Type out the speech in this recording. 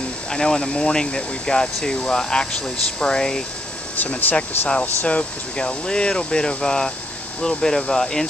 I know in the morning that we've got to actually spray some insecticidal soap because we got a little bit of